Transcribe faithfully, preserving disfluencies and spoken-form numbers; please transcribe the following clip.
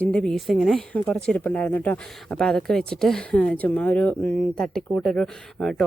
Piece ഇങ്ങനെ കുറച്ചിരിപ്പുണ്ടായിരുന്നു കേട്ടോ. അപ്പോൾ അതൊക്കെ വെച്ചിട്ട് ചുമ്മാ ഒരു തട്ടിക്കൂട്ടൊരു.